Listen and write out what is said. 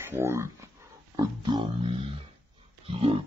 Like a dummy. He's like.